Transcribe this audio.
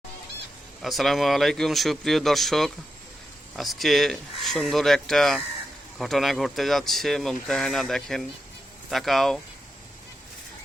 আসসালামু আলাইকুম সুপ্রিয় দর্শক, আজকে সুন্দর একটা ঘটনা ঘটতে যাচ্ছে। মুমতাহেনা দেখেন, তাকাও।